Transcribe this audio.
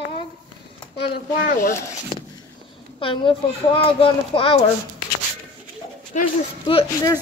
Frog on the flower. I'm with a frog on the flower. There's a split. There's.